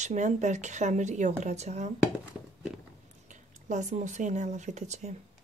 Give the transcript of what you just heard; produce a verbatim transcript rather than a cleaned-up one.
Yapışmayan bərk xəmir yoğuracağam. Lazım olsa yenə əlavə edəcəyəm.